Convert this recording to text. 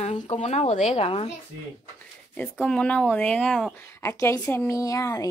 Como una bodega, ¿va? Sí. Es como una bodega. Aquí hay semilla.